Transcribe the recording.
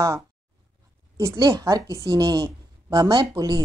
इसलिए हर किसी ने बमय पुलिस।